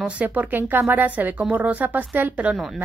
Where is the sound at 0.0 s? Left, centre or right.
Right.